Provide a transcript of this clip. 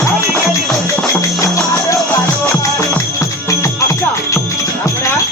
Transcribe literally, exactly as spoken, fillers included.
అక్క. తమ్ముడా.